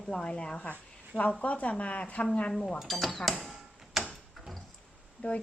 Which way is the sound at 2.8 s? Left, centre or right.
Centre.